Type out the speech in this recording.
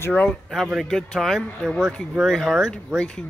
They're out having a good time. They're working very hard, raking